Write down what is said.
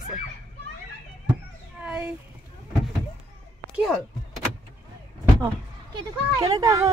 কি হ'ল? কেনেকুৱা হ'ল?